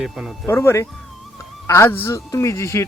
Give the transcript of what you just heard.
ते पण होतं. बरोबर आहे. आज तुम्ही जी ही